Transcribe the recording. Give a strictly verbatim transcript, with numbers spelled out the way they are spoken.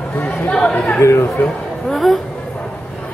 Did you get it on film? Uh-huh.